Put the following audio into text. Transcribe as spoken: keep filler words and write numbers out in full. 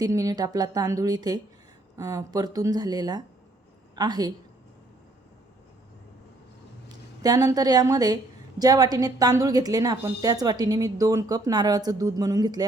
तीन मिनिट आपला तांदूळ इथे परतून झालेला आहे. त्यानंतर यामध्ये ज्या वाटीने तांदूळ घेतले ना आपण, त्याच वाटीने मी दोन कप नारळाचं दूध म्हणून घेतले.